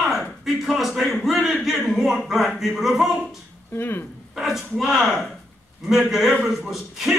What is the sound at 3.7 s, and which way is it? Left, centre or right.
Speech, left.